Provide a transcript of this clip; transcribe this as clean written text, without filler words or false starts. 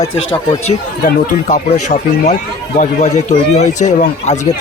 চেষ্টা করছি। এটা নতুন কাপড়ের শপিং মল বজবজে তৈরি হয়েছে এবং আজকে।